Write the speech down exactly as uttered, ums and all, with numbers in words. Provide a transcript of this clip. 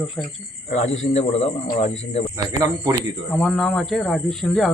ব্যবসায় আছে। রাজু শিন্দে বলে দাও, রাজু শিন্দে। না, এখানে আমি পরিচিত। আমার নাম আছে রাজু সিন্ধে।